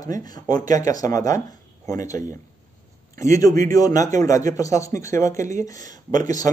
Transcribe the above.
में और क्या क्या समाधान होने चाहिए। ये जो वीडियो न केवल राज्य प्रशासनिक सेवा के लिए बल्कि।